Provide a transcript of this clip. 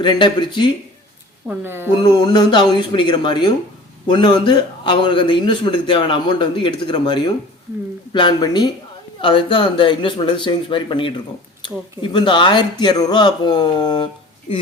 ரெண்டாக பிரித்து ஒன்று. ஒன்று வந்து அவங்க யூஸ் பண்ணிக்கிற மாதிரியும், ஒன்று வந்து அவங்களுக்கு அந்த இன்வெஸ்ட்மெண்ட்டுக்கு தேவையான அமௌண்ட்டை வந்து எடுத்துக்கிற மாதிரியும் பிளான் பண்ணி அதை தான் அந்த இன்வெஸ்ட்மெண்ட் வந்து சேவிங்ஸ் மாதிரி பண்ணிக்கிட்டு இருக்கோம். இப்போ இந்த 1200 ரூவா அப்போ.